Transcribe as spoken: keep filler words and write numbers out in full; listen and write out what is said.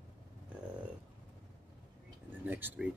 uh, in the next three